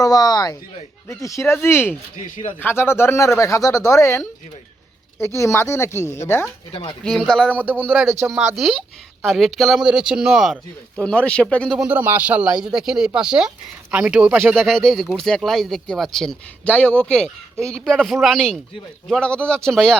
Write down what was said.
ভাই, দেখি সিরাজি। জি, সিরাজি। খাঁচাটা ধরেন না রে ভাই, খাঁচাটা ধরেন। জি ভাই। এ কি মাদি নাকি এটা? এটা মাদি। ক্রিম কালারের মধ্যে বন্ধুরা, এটা হচ্ছে মাদি, আর রেড কালারের মধ্যে এটা হচ্ছে নর। জি ভাই। তো নরের শেপটা কিন্তু বন্ধুরা মাশাআল্লাহ। এই যে দেখেন এই পাশে, আমি একটু ওই পাশেও দেখাই দিই, যে ঘুরছে একলা, এই যে দেখতে পাচ্ছেন। যাই হোক, ওকে, এই পেয়ারটা ফুল রানিং। জি ভাই। জোড়া কত যাচ্ছেন ভাইয়া?